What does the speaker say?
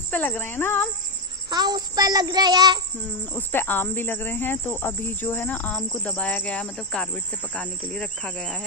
पे लग रहे हैं ना आम? हाँ, उस पर लग रहा है। उस पे आम भी लग रहे हैं। तो अभी जो है ना आम को दबाया गया है, मतलब कार्बेट से पकाने के लिए रखा गया है।